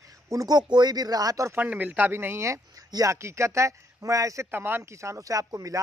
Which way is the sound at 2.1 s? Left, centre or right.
Right.